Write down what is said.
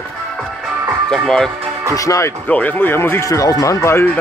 sag mal, zu schneiden. So, jetzt muss ich ein Musikstück ausmachen, weil